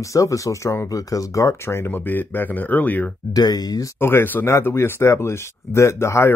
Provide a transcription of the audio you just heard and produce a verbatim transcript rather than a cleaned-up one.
Himself is so strong because Garp trained him a bit back in the earlier days. Okay, so now that we established that the higher